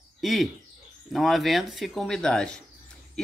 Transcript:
E, não havendo, fica umidade.